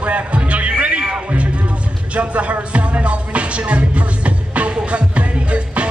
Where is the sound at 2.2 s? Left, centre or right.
Right.